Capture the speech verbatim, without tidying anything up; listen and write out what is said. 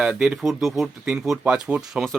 দেড় ফুট, দু ফুট, তিন ফুট, পাঁচ ফুট সমস্ত।